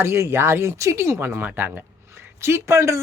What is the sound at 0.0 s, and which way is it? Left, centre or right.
Speech, right.